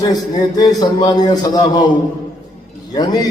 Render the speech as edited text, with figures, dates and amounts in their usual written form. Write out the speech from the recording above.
नेते सन्माननीय सदाभाऊ यांनी.